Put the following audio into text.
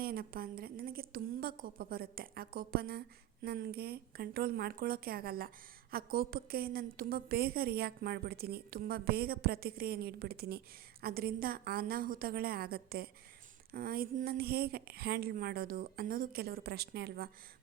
ಏನಪ್ಪ ಅಂದರೆ, ನನಗೆ ತುಂಬ ಕೋಪ ಬರುತ್ತೆ. ಆ ಕೋಪನ ನನಗೆ ಕಂಟ್ರೋಲ್ ಮಾಡ್ಕೊಳ್ಳೋಕ್ಕೆ ಆಗಲ್ಲ. ಆ ಕೋಪಕ್ಕೆ ನಾನು ತುಂಬ ಬೇಗ ರಿಯಾಕ್ಟ್ ಮಾಡಿಬಿಡ್ತೀನಿ, ತುಂಬ ಬೇಗ ಪ್ರತಿಕ್ರಿಯೆ ನೀಡಿಬಿಡ್ತೀನಿ. ಅದರಿಂದ ಅನಾಹುತಗಳೇ ಆಗುತ್ತೆ. ಇದನ್ನ ನಾನು ಹೇಗೆ ಹ್ಯಾಂಡಲ್ ಮಾಡೋದು ಅನ್ನೋದು ಕೆಲವ್ರ ಪ್ರಶ್ನೆ ಅಲ್ವಾ?